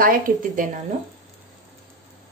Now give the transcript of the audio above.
ಕಾಯಕ್ಕಿಟ್ಟಿದ್ದೆ ನಾನು.